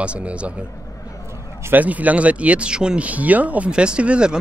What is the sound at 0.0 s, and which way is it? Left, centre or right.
Speech, centre.